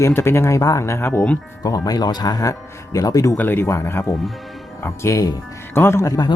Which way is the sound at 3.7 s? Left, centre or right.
Left.